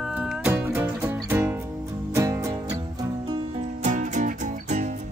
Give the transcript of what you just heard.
(no speech)